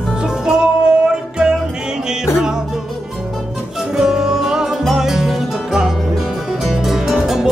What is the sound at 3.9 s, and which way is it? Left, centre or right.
Music, centre.